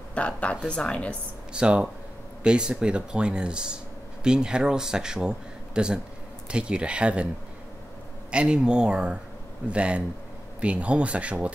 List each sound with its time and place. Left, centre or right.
0.1 s speech: centre
1.5 s speech: centre
8.3 s speech: centre